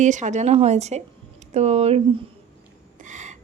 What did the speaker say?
দিয়ে সাজানো হয়েছে। তো।